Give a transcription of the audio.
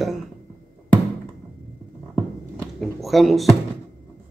Empujamos.